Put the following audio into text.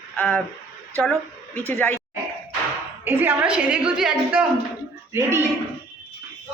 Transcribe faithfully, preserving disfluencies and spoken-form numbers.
চলো নিচে যাই। এই যে আমরা সেজে গুজে একদম রেডি।